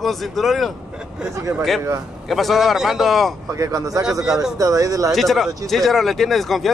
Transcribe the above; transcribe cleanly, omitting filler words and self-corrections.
Con cinturón. ¿Qué pasó, Armando? Para que cuando saque su cabecita de ahí de la Chícharo, le tiene desconfianza.